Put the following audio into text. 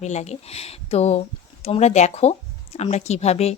লাগে। তো তোমরা দেখো আমরা কিভাবে।